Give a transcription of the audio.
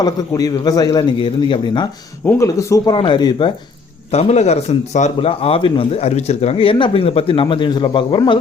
வளர்க்கக்கூடிய விவசாயிகளாக நீங்கள் இருந்தீங்க அப்படின்னா உங்களுக்கு சூப்பரான அறிவிப்பை தமிழக அரசின் சார்பில் ஆவின் வந்து அறிவிச்சிருக்கிறாங்க. என்ன அப்படிங்கிறத பற்றி நம்ம சொல்ல பார்க்க போகிறோம். அது.